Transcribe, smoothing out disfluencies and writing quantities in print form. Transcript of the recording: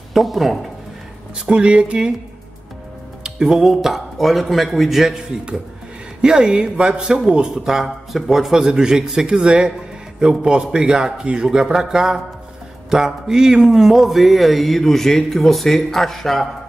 Então pronto, escolhi aqui e vou voltar. Olha como é que o widget fica. E aí vai pro seu gosto, tá? Você pode fazer do jeito que você quiser. Eu posso pegar aqui e jogar pra cá, tá? E mover aí do jeito que você achar.